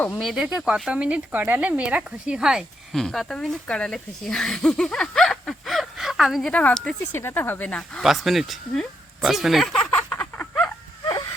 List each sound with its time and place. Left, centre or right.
0.2 s speech: centre
0.4 s speech: centre
2.9 s speech: centre
6.5 s speech: left
7.2 s speech: left
7.7 s speech: centre
8.0 s speech: centre
9.7 s a sound: centre
10.1 s a sound: left